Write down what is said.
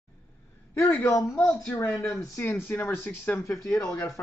Here we go, multi-random CNC number 6758. All we got to